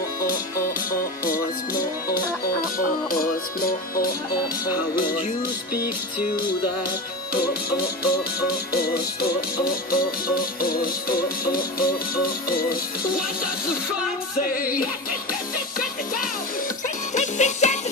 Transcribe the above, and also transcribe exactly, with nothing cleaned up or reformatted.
Horse, more, horse, more. How will you speak to that horse? What does the fox say?